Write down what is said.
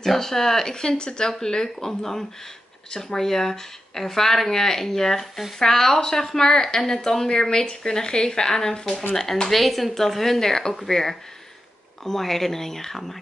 Dus ik vind het ook leuk om dan, zeg maar, je ervaringen en je verhaal, zeg maar, en het dan weer mee te kunnen geven aan een volgende. En wetend dat hun er ook weer allemaal herinneringen gaan maken.